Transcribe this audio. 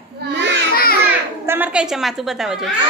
તમારે કઈ છે માથું બતાવો છો.